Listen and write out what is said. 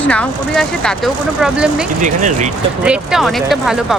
নাও করে আসে তাতেও কোনো প্রবলেম নেই। কিন্তু এখানে রেটটা অনেকটা ভালো পাওয়া।